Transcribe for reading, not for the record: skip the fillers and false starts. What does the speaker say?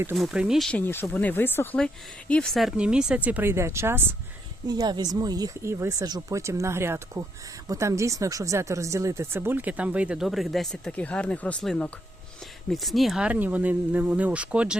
Тому приміщенні, щоб вони висохли, і в серпні місяці прийде час, і я візьму їх і висаджу потім на грядку. Бо там дійсно, якщо взяти розділити цибульки, там вийде добрих 10 таких гарних рослинок. Міцні, гарні, вони не ушкоджені.